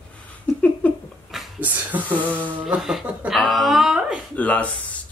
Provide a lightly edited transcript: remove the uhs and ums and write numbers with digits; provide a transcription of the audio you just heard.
Last.